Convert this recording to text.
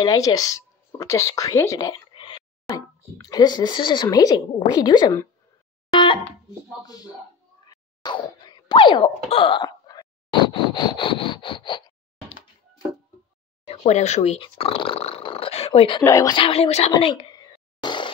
And I just created it. This is just amazing. We could use them. What else should we? Wait, no, what's happening? What's happening?